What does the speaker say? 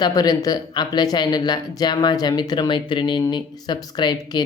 आतापर्यंत आपल्या चॅनलला ज्या माझ्या मित्रमैत्रिणींनी सबस्क्राईब केले.